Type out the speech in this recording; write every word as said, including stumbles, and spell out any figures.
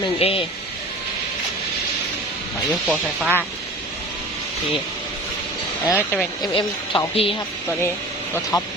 หนึ่ง เอ ยกโฟไฟฟ้า โอเค แล้วจะเป็น เอ็ม เอ็ม สอง พี ครับ ตัวนี้ตัวท็อป